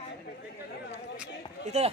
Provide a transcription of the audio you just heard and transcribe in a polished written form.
इथं.